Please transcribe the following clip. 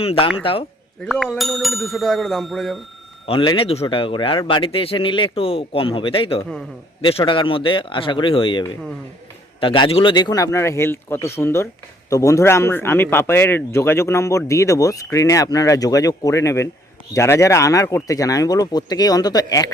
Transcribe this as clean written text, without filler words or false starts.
দাম তাও? এগুলো অনলাইনে মোটামুটি 200 টাকা করে দাম পড়ে যাবে। অনলাইনে 200 টাকা করে, আর বাড়িতে এসে নিলে একটু কম হবে, তাই তো? হুম হুম। 150 টাকার মধ্যে আশা করি হয়ে যাবে। হুম হুম। তা গাছগুলো দেখুন আপনারা, হেলথ কত সুন্দর। তো বন্ধুরা, আমি পাপাইয়ের যোগাযোগ নম্বর দিয়ে দেবো স্ক্রিনে, আপনারা যোগাযোগ করে নেবেন। যারা যারা আনার করতে চান, আমি বলবো প্রত্যেকেই অন্তত এক